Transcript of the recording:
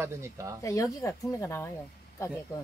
받으니까. 자, 여기가 국내가 나와요. 가격은.